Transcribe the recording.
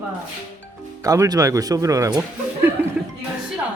까불지 말고 쇼비라고? 이거 싫어.